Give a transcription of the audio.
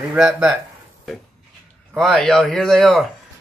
Be right back. All right, y'all, here they are.